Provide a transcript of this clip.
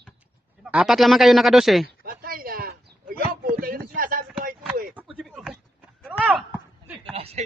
Apat lamang kayo nakados eh. Patay na. O yun, puta, yun ang sinasabi ko kay Kuya eh.